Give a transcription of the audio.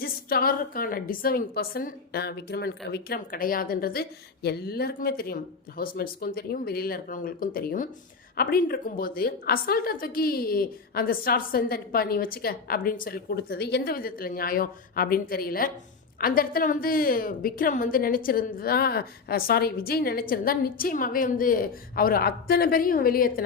ஸ்டாருக்கான deserving person Vikram கிடையாதுன்றது எல்லாருக்குமே தெரியும். ஹவுஸ்மேட்ஸ்க்கும் தெரியும், வெளியில் இருக்கிறவங்களுக்கும் தெரியும். அப்படின்னு இருக்கும்போது அசால்ட்டாக தூக்கி அந்த ஸ்டார்ஸ் இந்த நீ வச்சுக்க அப்படின்னு சொல்லி கொடுத்தது எந்த விதத்தில் நியாயம் அப்படின்னு தெரியல. அந்த இடத்துல வந்து விக்ரம் வந்து நினச்சிருந்தா, சாரி விஜய் நினச்சிருந்தா நிச்சயமாகவே வந்து அவர் அத்தனை பேரையும் வெளியேற்றின.